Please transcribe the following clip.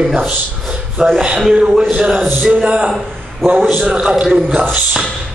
النفس، فيحمل وزر الزنا ووزر قتل النفس.